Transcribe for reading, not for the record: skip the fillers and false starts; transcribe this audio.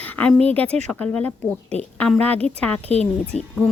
আর মেয়ে গেছে সকালবেলা পড়তে, আমরা আগে চা খেয়ে নিয়েছি। ঘুম।